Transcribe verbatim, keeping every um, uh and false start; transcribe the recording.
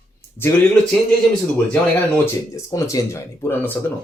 যেগুলো যেগুলো চেঞ্জ হয়েছে আমি শুধু বলছি। যেমন এখানে নো চেঞ্জেস, কোনো চেঞ্জ হয়নি, পুরানোর সাথে। নো।